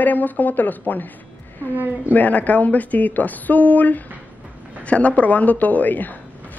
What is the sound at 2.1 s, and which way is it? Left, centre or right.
A woman's voice, left.